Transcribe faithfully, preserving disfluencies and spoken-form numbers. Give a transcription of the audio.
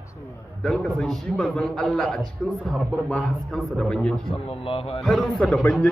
Dan ka san shi manzon Allah a cikin sahabban ma haskensa daban yake, farinsa daban yake.